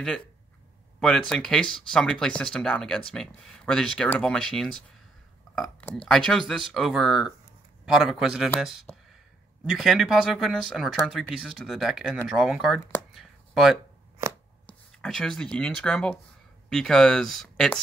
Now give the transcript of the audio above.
It, but it's in case somebody plays System Down against me, where they just get rid of all my Sheens. I chose this over Pot of Acquisitiveness. You can do Pot of Acquisitiveness and return 3 pieces to the deck and then draw 1 card, but I chose the Union Scramble because